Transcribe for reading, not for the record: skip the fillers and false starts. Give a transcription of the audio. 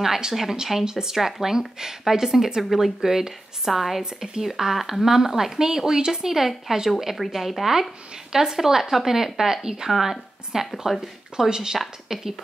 I actually haven't changed the strap length, but I just think it's a really good size if you are a mum like me or you just need a casual everyday bag. It does fit a laptop in it, but you can't snap the closure shut if you put